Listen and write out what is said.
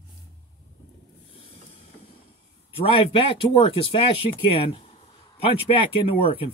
Drive back to work as fast as you can. Punch back into work and